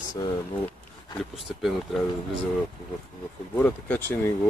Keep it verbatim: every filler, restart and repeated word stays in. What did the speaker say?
много или постепенно трябва да влиза в, в, в отбора, така че не го.